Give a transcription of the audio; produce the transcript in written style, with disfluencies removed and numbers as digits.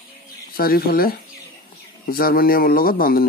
চাৰিওফালে জাৰ্মেনিয়ামৰ লগত বান্ধনি।